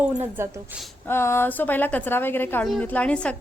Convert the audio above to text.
होऊनच जातो. सो पहिला कचरा वगैरे काढून घेतला आणि.